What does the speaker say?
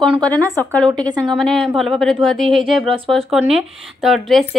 କ'ଣ କରେ ନା, ସକାଳୁ ଉଠିକି ସାଙ୍ଗମାନେ ଭଲ ଭାବରେ ଧୁଆଧୁଇ ହେଇଯାଏ, ବ୍ରସ୍ ଫ୍ରସ୍ କରିନିଏ, ତ ଡ୍ରେସ୍।